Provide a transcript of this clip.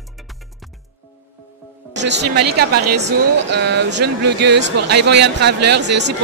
Je suis Malika Parezo, jeune blogueuse pour Ivorian Travelers et aussi pour